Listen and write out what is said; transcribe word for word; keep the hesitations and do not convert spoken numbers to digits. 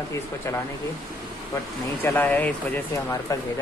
थी इसको चलाने की, बट नहीं चला है, इस वजह से हमारे पास भेजा।